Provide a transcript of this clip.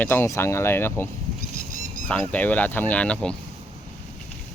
ไม่ต้องสั่งอะไรนะผม สั่งแต่เวลาทำงานนะผม